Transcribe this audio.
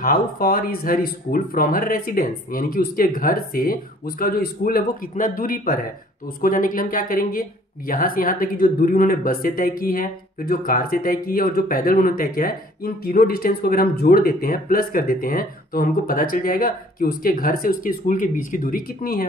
How far is her school from her residence, यानी कि उसके घर से उसका जो स्कूल है वो कितना दूरी पर है। तो उसको जानने के लिए हम क्या करेंगे, यहाँ से यहाँ तक की जो दूरी उन्होंने बस से तय की है, फिर जो कार से तय की है और जो पैदल उन्होंने तय किया है, इन तीनों डिस्टेंस को अगर हम जोड़ देते हैं, प्लस कर देते हैं, तो हमको पता चल जाएगा कि उसके घर से उसके स्कूल के बीच की दूरी कितनी है।